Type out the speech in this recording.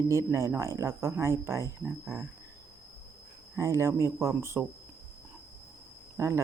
นิดๆหน่อยๆเราก็ให้ไปนะคะ ให้แล้วมีความสุข นั่นแหละ